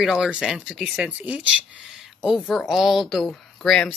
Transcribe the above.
$3.50 each. Overall, the grams.